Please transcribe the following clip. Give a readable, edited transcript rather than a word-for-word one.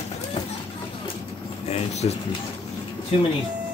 And it's just too many.